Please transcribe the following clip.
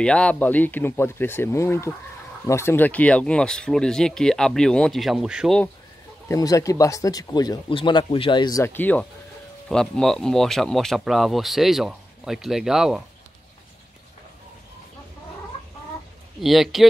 Goiaba ali, que não pode crescer muito. Nós temos aqui algumas florezinhas que abriu ontem e já murchou. Temos aqui bastante coisa. Os maracujás aqui, ó. Mostra pra vocês, ó. Olha que legal, ó. E aqui eu